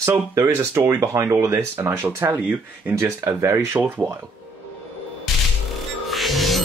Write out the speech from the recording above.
So there is a story behind all of this, and I shall tell you in just a very short while.